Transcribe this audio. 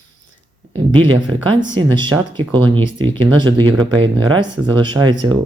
Білі африканці – нащадки колоністів, які належать до європеїдної раси, залишаються.